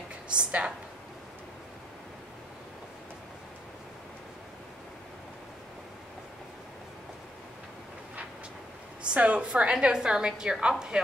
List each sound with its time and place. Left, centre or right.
0.3 s a woman's voice: right
9.1 s a woman's voice: right